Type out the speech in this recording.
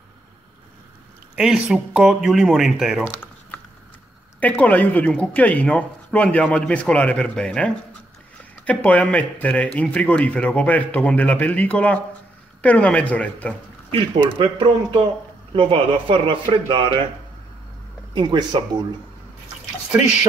E il succo di un limone intero. E con l'aiuto di un cucchiaino lo andiamo a mescolare per bene e poi a mettere in frigorifero coperto con della pellicola per una mezz'oretta. Il polpo è pronto, lo vado a far raffreddare in questa bowl. Striscia.